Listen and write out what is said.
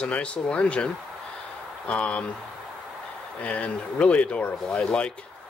A nice little engine, and really adorable. I like